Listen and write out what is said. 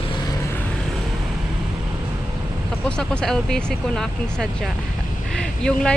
Tapos ako sa LBC ko na aking sadya. Yung